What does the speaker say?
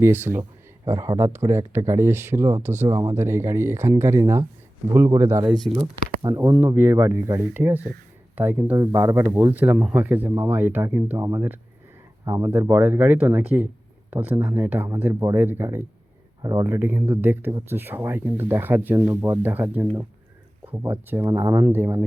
বিয়ে ছিল। এবার হঠাৎ করে একটা গাড়ি এসেছিলো, অথচ আমাদের এই গাড়ি এখানকারই না, ভুল করে দাঁড়াইছিল, মানে অন্য বিয়ে বাড়ির গাড়ি, ঠিক আছে। তাই কিন্তু আমি বারবার বলছিলাম মামাকে যে মামা এটা কিন্তু আমাদের আমাদের বরের গাড়ি তো নাকি? বলছে না না, এটা আমাদের বরের গাড়ি। আর অলরেডি কিন্তু দেখতে পাচ্ছ সবাই কিন্তু দেখার জন্য, বর দেখার জন্য খুব হচ্ছে মানে আনন্দে মানে।